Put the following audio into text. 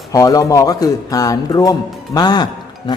หรมก็คือหารร่วมมากนะ